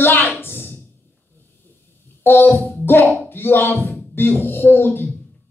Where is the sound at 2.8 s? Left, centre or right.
Left.